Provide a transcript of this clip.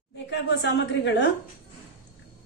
ಬೇಕಾಗುವ ಸಾಮಗ್ರಿಗಳು.